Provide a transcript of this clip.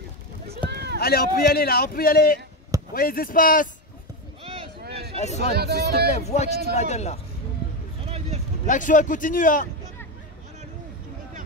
Allez, on peut y aller là, on peut y aller. Voyez les espaces. Ah, Swan, s'il te plaît, vois qui tu la donnes là. L'action elle continue, hein.